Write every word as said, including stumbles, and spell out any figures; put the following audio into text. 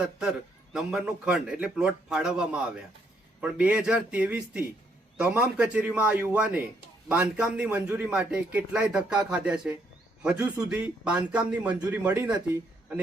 સત્તર નંબરનો ખંડ એટલે પ્લોટ ફાળવવામાં આવ્યા, પણ બે હજાર ત્રેવીસથી તમામ કચેરીમાં આ યુવાને બાંધકામની મંજૂરી માટે કેટલાય ધક્કા ખાધ્યા છે. હજુ સુધી બાંધકામની મંજૂરી મળી નથી. અને